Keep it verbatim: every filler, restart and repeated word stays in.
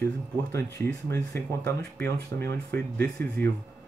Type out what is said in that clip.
Importantíssimas, e sem contar nos pênaltis também, onde foi decisivo.